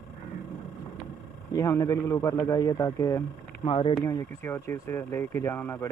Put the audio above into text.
ये हमने बिल्कुल ऊपर लगाई है ताकि रेडियो या किसी और चीज़ से लेके जाना ना पड़े।